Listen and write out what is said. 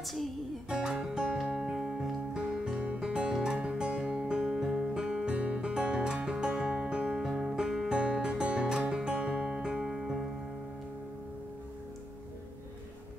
Tea.